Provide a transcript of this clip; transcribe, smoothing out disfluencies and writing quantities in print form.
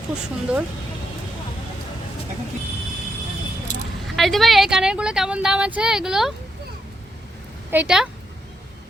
খুব সুন্দর। আর দিদি ভাই, এই কানেরগুলো কেমন দাম আছে এগুলো? এইটা?